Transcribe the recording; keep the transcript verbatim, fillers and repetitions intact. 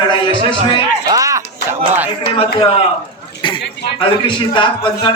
लढाई यशस्वी. इकडे मात्र हलकीशी दात पंचाने.